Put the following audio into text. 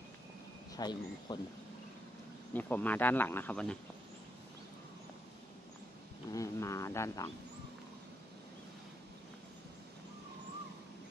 ชัยมงคล นี่ผมมาด้านหลังนะครับวันนี้ มาด้านหลัง